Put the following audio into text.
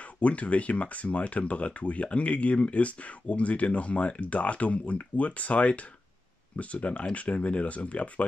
Und welche Maximaltemperatur hier angegeben ist. Oben seht ihr nochmal Datum und Uhrzeit. Müsst ihr dann einstellen, wenn ihr das irgendwie abspeichert.